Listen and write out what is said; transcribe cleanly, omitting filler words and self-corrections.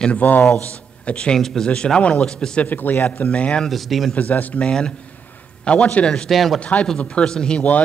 involves a changed position. I want to look specifically at the man, this demon-possessed man. I want you to understand what type of a person he was.